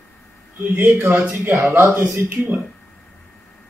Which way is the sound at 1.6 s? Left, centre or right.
Right.